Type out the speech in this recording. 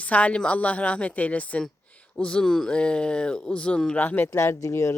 Salim Allah rahmet eylesin. Uzun uzun rahmetler diliyoruz.